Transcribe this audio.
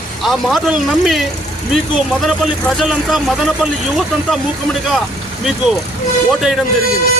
ఆ మాటలు నమ్మి మీకు మదనపల్లి ప్రజలంతా, మదనపల్లి యువతంతా మూకుమ్మడిగా మీకు ఓటేయడం జరిగింది.